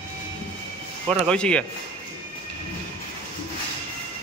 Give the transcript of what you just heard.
போடுற கௌஷிக.